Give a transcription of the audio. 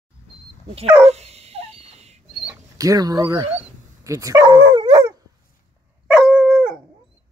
Okay. Get him, Ruger. Get your.